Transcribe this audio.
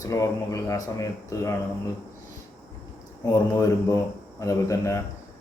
ഓർമ്മകൾ ആ സമയത്ത് ആണ് നമ്മൾ ഓർമ്മ വരുമ്പോൾ. അതേപോലെ തന്നെ.